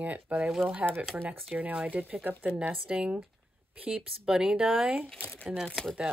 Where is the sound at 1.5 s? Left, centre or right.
Right.